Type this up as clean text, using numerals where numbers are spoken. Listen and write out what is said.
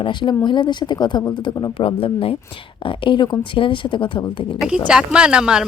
আসলে মহিলাদের সাথে কথা বলতে তো কোনো প্রবলেম নাই, এইরকম ছেলেদের সাথে কথা বলতে গেলে কি চাকমা না মারমা?